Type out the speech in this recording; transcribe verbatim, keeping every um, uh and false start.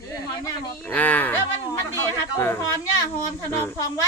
หอมย่าหอม อ่า แล้วมันมันดีค่ะปูหอมย่าหอมถนอมของไว้